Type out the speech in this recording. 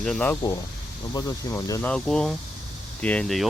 먼저 나고, 버섯이 먼저 나고, 뒤에 이제.